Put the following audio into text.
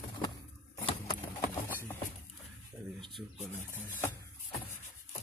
You can see there is two connectors.